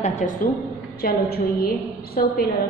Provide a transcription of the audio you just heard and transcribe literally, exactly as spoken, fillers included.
જશું. ચાલો જોઈએ. સૌ પહેલાં.